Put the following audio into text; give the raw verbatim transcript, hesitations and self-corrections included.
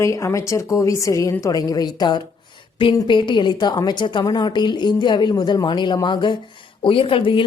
அமைச்சர் கோவி செழியன் தொடங்கி வைத்தார். பின் பேட்டியளித்த அமைச்சர், தமிழ்நாட்டில் இந்தியாவில் முதல் மாநிலமாக உயர்கல்வியில்.